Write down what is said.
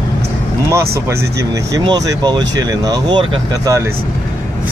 Массу позитивных эмоций получили, на горках катались.